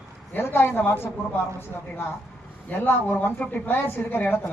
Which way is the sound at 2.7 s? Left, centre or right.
Left.